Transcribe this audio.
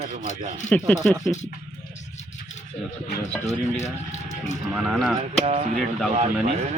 Story ఉందిగా, మా నాన్న సిగరెట్ తాగుతుండని.